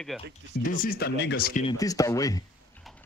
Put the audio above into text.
This is the nigga skin. It is the way.